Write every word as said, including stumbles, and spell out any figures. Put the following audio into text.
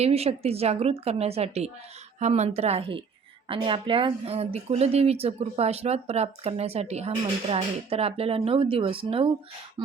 देवी शक्ती जागृत करण्यासाठी हा मंत्र आहे आणि आपल्या कुलदेवीचं कृपा आशीर्वाद प्राप्त करण्यासाठी हा मंत्र आहे. तर आपल्याला नऊ दिवस नऊ.